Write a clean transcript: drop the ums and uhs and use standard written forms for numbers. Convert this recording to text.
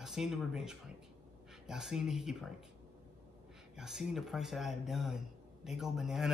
Y'all seen the revenge prank. Y'all seen the hickey prank. Y'all seen the pranks that I have done. They go banana.